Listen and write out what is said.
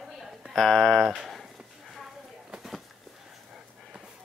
啊。